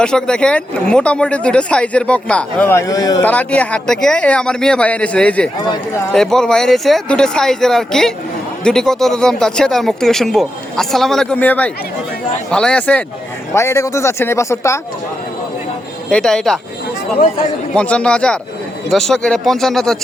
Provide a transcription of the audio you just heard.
দর্শক দেখেন, মোটামুটি দুটো সাইজের বকনা তারাটি হাট থেকে এই আমার মেয়ে ভাই এনেছে, এই যে এই বড় ভাই এনেছে, দুটো সাইজের আর কি। দুটি কত দাম চাচ্ছে তার মুখ থেকে শুনবো। আসসালামু আলাইকুম মেয়ে ভাই, ভালোই আছেন? ভাই এটা কত যাচ্ছেন এই বছরটা? এটা 55,000। দর্শক এটা 55 যাচ্ছে।